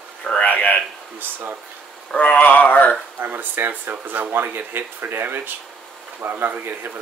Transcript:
Dragon. You suck. Roar. I'm gonna stand still because I want to get hit for damage, but I'm not gonna get hit for.